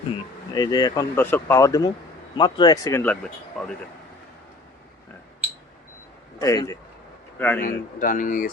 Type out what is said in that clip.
এই যে এখন দর্শক পাওয়ার দেবো, মাত্র 1 সেকেন্ড লাগবে পাওয়ার দিতে। হ্যাঁ, এই যে রানিং। রানিং হয়ে গেছে।